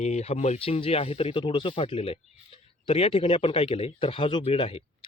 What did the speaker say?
हा मल्चिंग जे आहे तर इथं थोडंसं फाटलेलं आहे. तर या ठिकाणी आपण काय केलं आहे, तर हा जो बेड आहे.